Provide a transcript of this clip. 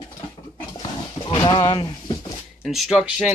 Hold on. Instruction.